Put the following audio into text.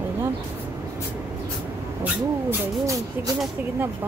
Ayan. Ayun, ayun. Sige na, sige na.